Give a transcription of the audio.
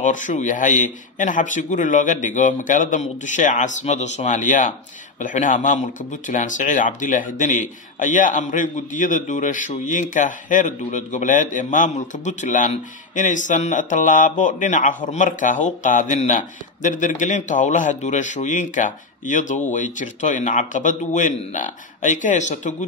Qorshe uu yahay in xabsi guri looga dhigo magaalada Muqdisho ee caasimada Soomaaliya. Madaxweynaha maamulka Puntland Siciid Cabdilaahi Deni ayaa amray guddiyada doorashooyinka heer dowlad goboleed ee maamulka Puntland inaysan tallaabo dhinaca horumarka ah u qaadin dardargelinta howlaha doorashooyinka, iyadoo ay jirto in caqabad weyn ay ka haysato.